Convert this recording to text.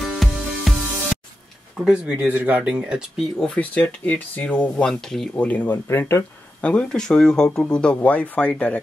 Today's video is regarding HP OfficeJet 8013 all-in-one printer. I'm going to show you how to do the Wi-Fi direct